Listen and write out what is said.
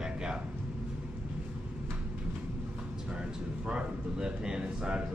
Back out. Turn to the front with the left hand inside of the